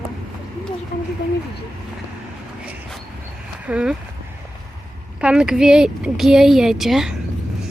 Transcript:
Może pan chyba nie widzi. Pan G jedzie.